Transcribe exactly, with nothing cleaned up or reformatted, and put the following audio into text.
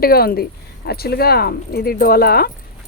గా ఉంది. యాక్చువల్గా ఇది డోలా.